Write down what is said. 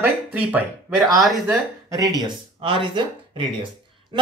By 3 pi, where r is the radius, r is the radius.